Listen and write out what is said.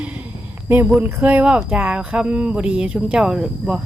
แม่บุญเคยเว้าจาคำบ่ดีชุมเจ้าบ่?